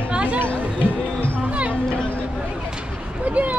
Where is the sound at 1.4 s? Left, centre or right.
Right.